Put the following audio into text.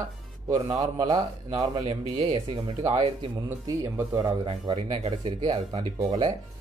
ஒரு normal MBA SC கம்யூனிட்டிக்கு 1381வது rank வரையும் தான் கிடச்சிருக்கு. அதை தாண்டி போகலை.